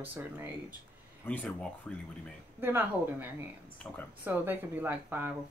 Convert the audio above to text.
A certain age. When you say walk freely, what do you mean? They're not holding their hands. Okay. So they could be like 5 or